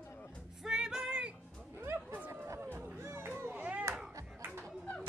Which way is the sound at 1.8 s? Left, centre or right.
Right.